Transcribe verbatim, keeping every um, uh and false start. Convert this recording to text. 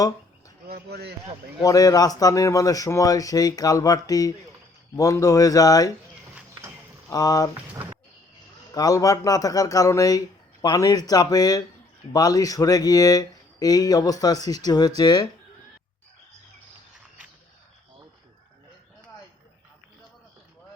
পরে রাস্তা নির্মাণের সময় সেই কালভার্টটি বন্ধ হয়ে যায়। আর কালভার্ট না থাকার কারণেই পানির চাপে বালি সরে গিয়ে এই অবস্থার সৃষ্টি হয়েছে।